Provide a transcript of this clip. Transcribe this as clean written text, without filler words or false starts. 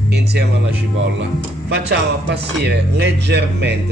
Insieme alla cipolla. Facciamo appassire leggermente.